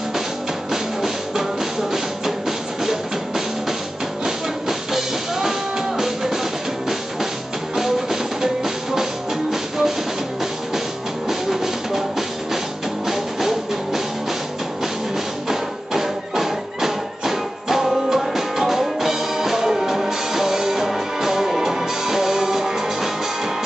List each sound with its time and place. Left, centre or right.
0.7 s music: centre
7.7 s music: centre
11.2 s music: centre
15.4 s music: centre